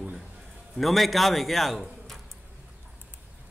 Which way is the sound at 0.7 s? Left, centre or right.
Centre.